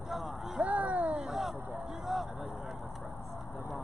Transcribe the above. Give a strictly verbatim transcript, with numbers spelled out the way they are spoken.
Hey! I like football. I like playing with friends. The